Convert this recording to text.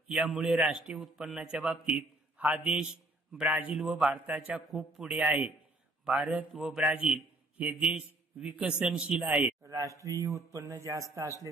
यामुळे राष्ट्रीय उत्पन्नाच्या बाबतीत हा देश ब्राझील व भारताच्या खूप पुढे आहे. भारत व ब्राझील हे देश विकसनशील आहेत. राष्ट्रीय उत्पन्न जास्त असले.